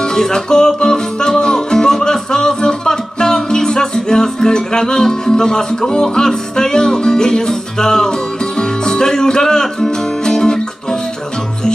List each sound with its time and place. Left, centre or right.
0.1 s music: centre